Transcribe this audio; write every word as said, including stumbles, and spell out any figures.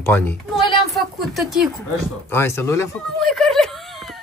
Companii. Noi le-am făcut, tăticu. A, astea noi le-am făcut? Noi care le-am.